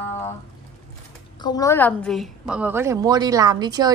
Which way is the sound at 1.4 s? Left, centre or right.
Centre.